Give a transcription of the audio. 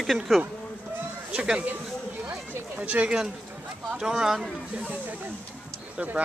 Chicken coop. Chicken. Hey, chicken. Don't run. They're brown.